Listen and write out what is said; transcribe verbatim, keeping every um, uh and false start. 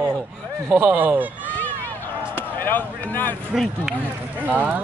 Whoa. Hey, that was pretty nice. Freaking. Huh?